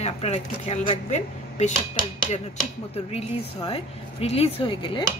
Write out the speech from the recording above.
আপনারা একটু খেয়াল রাখবেন প্রেশারটা যেন ঠিক মতো রিলিজ হয়। রিলিজ হয়ে গেলে।